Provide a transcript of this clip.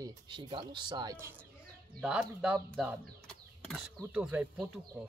Chegar no site www.escutovelho.com,